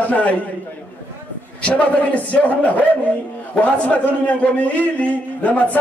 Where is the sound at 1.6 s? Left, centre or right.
Left.